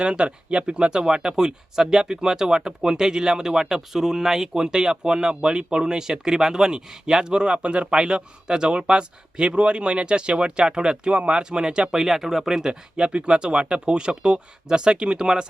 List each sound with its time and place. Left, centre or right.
0.0 s speech: right
12.0 s speech: centre
13.0 s speech: right